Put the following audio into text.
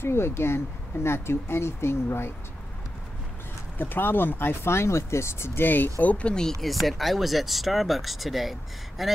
Through again and not do anything right. The problem I find with this today openly is that I was at Starbucks today and I